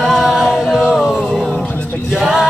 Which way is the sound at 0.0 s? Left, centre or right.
Centre.